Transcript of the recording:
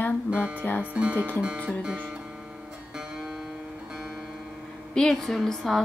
Murat Yasin Tekin türüdür. Bir türlü sağ.